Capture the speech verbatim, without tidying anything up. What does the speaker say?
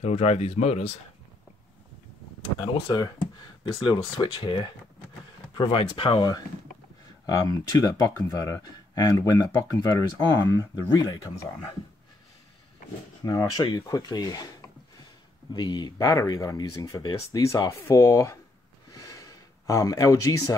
That will drive these motors. And also, this little switch here provides power um, to that buck converter, and when that buck converter is on, the relay comes on. Now I'll show you quickly the battery that I'm using for this. These are four um, L G cells.